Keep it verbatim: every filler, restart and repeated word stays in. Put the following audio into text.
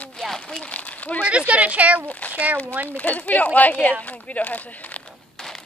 Yeah, we, we're, we're just gonna share share one because, Because if we don't like yeah. it, like we don't have to.